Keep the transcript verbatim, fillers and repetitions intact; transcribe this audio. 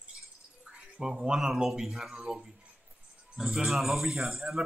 هو أنا لوبي أنا لوبي. أنا لوبي يعني أنا.